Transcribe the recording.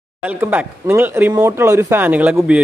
Welcome back. നിങ്ങൾ റിമോട്ടുള്ള ഒരു ഫാനുകളൊക്കെ ഉപയോഗിക്കും.